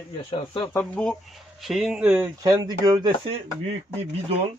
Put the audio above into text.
Yaşarsa tabii bu şeyin kendi gövdesi büyük bir bidon.